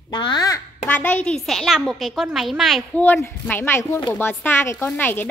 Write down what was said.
Đó, và đây thì sẽ là một cái con máy mài khuôn, máy mài khuôn của Bờ Sa. Cái con này cái.